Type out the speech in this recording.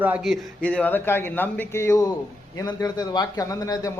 ಇದೆ. ಅದಕ್ಕಾಗಿ ನಂಬಿಕೆಯು ಏನಂತ ಹೇಳ್ತಾ ಇದೆ ವಾಕ್ಯ 11ನೇ ಅಧ್ಯಾಯ.